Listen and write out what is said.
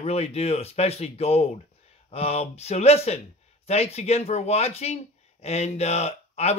Really do, especially gold. So listen, thanks again for watching, and I